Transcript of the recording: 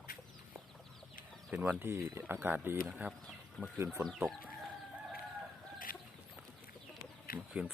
เป็นวันที่อากาศดีนะครับ เมื่อคืนฝนตก เมื่อคืน